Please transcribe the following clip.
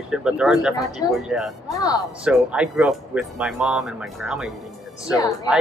But there are definitely people, yeah. Wow. So I grew up with my mom and my grandma eating it. So